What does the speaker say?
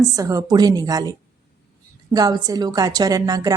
सह पुढे निघाले. गावचे लोक आचार्यांना.